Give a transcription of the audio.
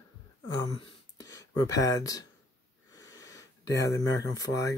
Rubber pads. They have the American flag.